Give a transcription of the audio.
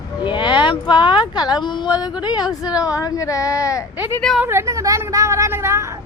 ஏன்பா கிளம்பும் போது கூட என் உசுரை வாங்குற? டேய் டேய், டேய், உன் ஃப்ரெண்டுங்கடா, எனக்குடா வரானுங்கடா.